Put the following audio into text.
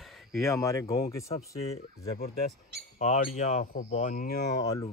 ये हमारे गांव के सबसे ज़बरदस्त आड़ियाँ, खुबानियाँ, आलू।